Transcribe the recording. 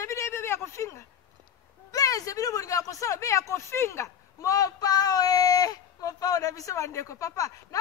Bino yebi ya kofinga beze, bino bolingaka kosala be ya kofinga. Mopao e mopao na biso bandeko papa.